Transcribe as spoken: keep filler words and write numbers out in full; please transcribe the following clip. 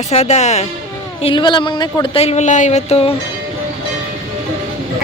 ಪ್ರಸಾದ ಇಲ್ವಲ್ಲ ಮಗ್ನ, ಕೊಡ್ತಾ ಇಲ್ವಲ್ಲ ಇವತ್ತು.